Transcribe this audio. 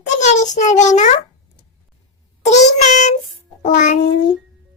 எத்தனை அடிஷ்னல் வேணும்? 3 மேம்ஸ். 1.